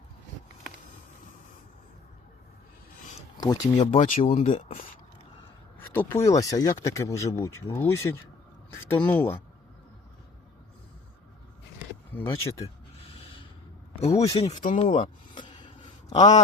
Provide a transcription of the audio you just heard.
Потім я бачив, он де втопилася. Як таке може бути? Гусінь втонула. Бачите? Гусінь втонула. А.